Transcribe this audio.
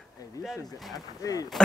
Hey, these things get. Hey.